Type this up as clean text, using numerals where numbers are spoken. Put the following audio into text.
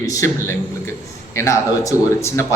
விஷயம் இல்லை இவங்களுக்கு. ஏன்னா அதை வச்சு ஒரு சின்ன